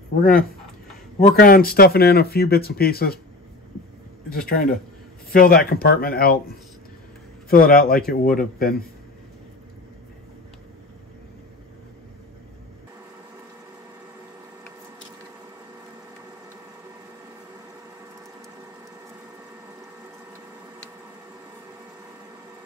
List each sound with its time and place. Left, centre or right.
0.2 s speech: left
4.3 s speech: left
7.4 s speech: left